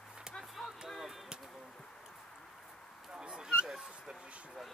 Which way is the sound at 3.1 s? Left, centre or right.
Right.